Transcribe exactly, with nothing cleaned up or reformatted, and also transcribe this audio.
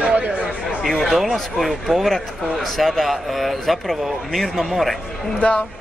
I u dolasku i u povratku sada e, zapravo mirno more. Da.